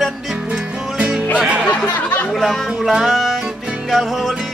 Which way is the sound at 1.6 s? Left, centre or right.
Left.